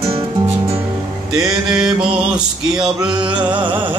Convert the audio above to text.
Tenemos que hablar.